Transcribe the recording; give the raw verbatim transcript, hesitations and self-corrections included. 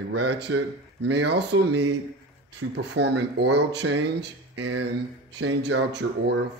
a ratchet. You may also need to perform an oil change and change out your oil.